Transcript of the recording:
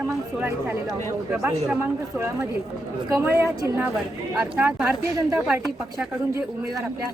क्रमांक 16 इथे आलेलो आहोत. प्रभाग क्रमांक 16मधील कमळ या चिन्हावर, अर्थात भारतीय जनता पार्टी पक्षाकडून जे उमेदवार आपल्या